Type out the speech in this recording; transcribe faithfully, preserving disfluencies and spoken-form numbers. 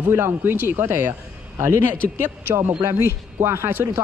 Vui lòng quý anh chị có thể uh, liên hệ trực tiếp cho Mộc Lam Huy qua hai số điện thoại.